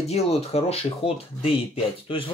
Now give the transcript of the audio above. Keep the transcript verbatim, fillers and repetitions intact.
Делают хороший ход дэ е пять. То есть